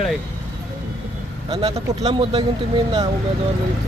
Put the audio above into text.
आणि आता कुठला मुद्दा घेऊन तुम्ही ना उमेदवार म्हणून?